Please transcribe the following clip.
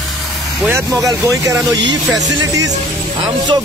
पळयात मोगाल गोंयकारांनो, ही फॅसिलिटीज आमचो.